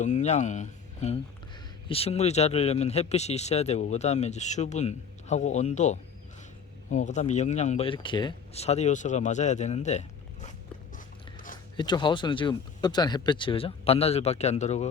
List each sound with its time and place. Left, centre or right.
0.0 s speech: left
11.8 s speech: centre